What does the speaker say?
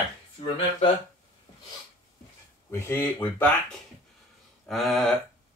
If you remember, we're here, we're back.